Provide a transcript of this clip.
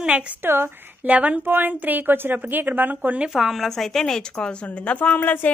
Next 11.3కి వచ్చేటప్పటికి ఇక్కడ మనం కొన్ని ఫార్ములాస్ అయితే నేర్చుకోవాల్సి ఉంటుంది. ఆ ఫార్ములాస్.